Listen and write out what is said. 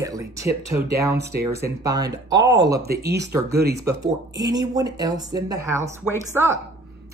Tiptoe downstairs and find all of the Easter goodies before anyone else in the house wakes up.